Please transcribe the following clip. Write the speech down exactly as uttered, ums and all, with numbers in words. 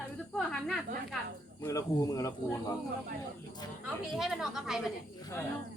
ยูทูบเบอร์หันหน้าเถียงกัน มือละคูมือละคูบ่ เอาพี่ให้มันออกกับไผ่มาเนี่ย